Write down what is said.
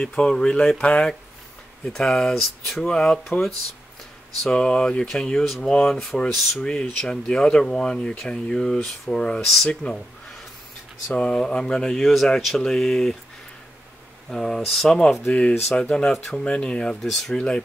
Teapo relay pack. It has two outputs, so you can use one for a switch and the other one you can use for a signal. So I'm going to use actually some of these. I don't have too many of this relay